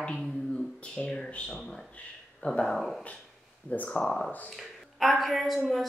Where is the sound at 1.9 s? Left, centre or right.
Centre.